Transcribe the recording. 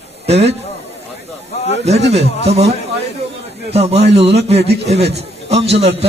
Evet. Verdi mi? Tamam. Tamam, aile olarak verdik. Evet. Amcalar.